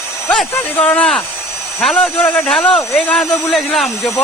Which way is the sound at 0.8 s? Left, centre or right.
Centre.